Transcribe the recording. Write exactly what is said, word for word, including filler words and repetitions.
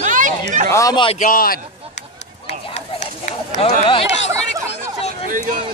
Oh my God. All right.